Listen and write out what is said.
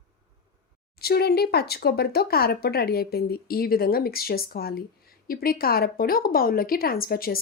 చూడండి, పచ్చి కొబ్బరితో కారపొడి రెడీ అయిపోయింది. ఈ విధంగా మిక్స్ చేసుకోవాలి. ఇప్పుడు ఈ కారపొడి ఒక బౌల్లోకి ట్రాన్స్ఫర్ చేసుకోవాలి.